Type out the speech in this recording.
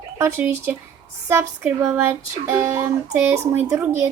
Oczywiście subskrybować. To jest mój drugi